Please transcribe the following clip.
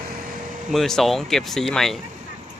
มือสองเก็บสีใหม่